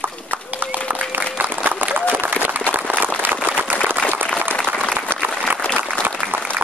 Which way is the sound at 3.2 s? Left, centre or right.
Right.